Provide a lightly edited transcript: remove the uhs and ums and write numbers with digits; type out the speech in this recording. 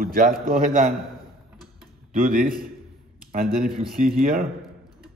Just go ahead and do this. And then if you see here,